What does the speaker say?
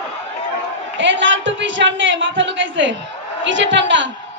এই লাল টুপির সামনে মাথা লুকাইছে, কিসের ঠান্ডা?